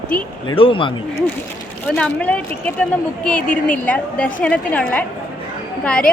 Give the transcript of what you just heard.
ലഡുവും വാങ്ങി. അപ്പോൾ നമ്മൾ ടിക്കറ്റൊന്നും ബുക്ക് ചെയ്തിരുന്നില്ല ദർശനത്തിനുള്ള കാര്യം.